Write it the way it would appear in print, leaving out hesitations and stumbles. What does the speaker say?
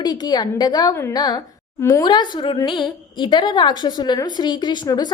అండగా ఉన్న మూరాసురుడిని, ఇతర రాక్షసులను శ్రీకృష్ణుడు